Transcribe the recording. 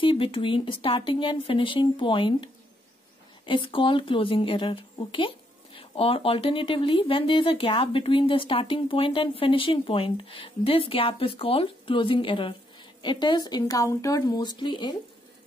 Between starting and finishing point is called closing error. Okay, or alternatively, when there is a gap between the starting point and finishing point, this gap is called closing error. It is encountered mostly in